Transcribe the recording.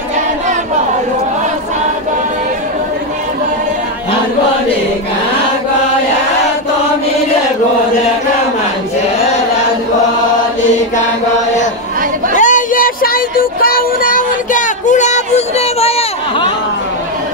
ए यसै दुःख हुना उनका कुरा बुझ्ने भए।